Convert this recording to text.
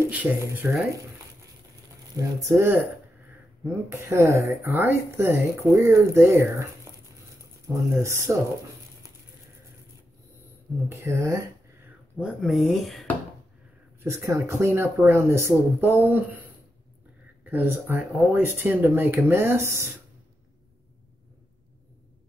Shaves, right? That's it. Okay, I think we're there on this soap. Okay, let me just kind of clean up around this little bowl because I always tend to make a mess.